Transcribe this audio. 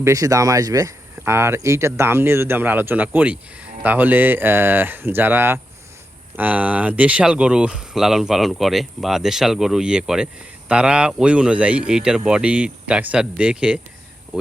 বেশি দাম আসবে। আর এইটার দাম নিয়ে যদি আমরা আলোচনা করি তাহলে যারা দেশাল গরু লালন পালন করে বা দেশাল গরু ইয়ে করে, তারা ওই অনুযায়ী এইটার বডি স্ট্রাকচার দেখে।